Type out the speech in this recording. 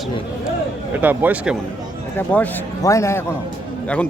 এটা বয়স কেমন? এটা বয়স হয় না এখনো। এখন।